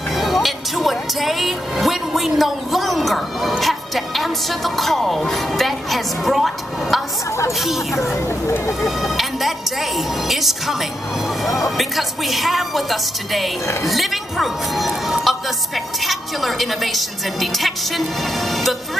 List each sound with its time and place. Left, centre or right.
0.1 s speech: centre
7.2 s speech: left
7.5 s a woman's voice: centre
8.2 s speech: left
8.8 s a woman's voice: centre